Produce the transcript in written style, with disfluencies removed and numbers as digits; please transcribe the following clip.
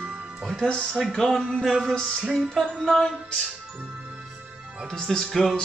Why does Saigon never sleep at night? Why does this girl